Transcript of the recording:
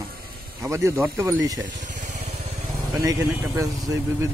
থাবা দিয়ে ধরতে পারলেই শেষ। কারণ এখানে একটা প্যাঁচ আছে।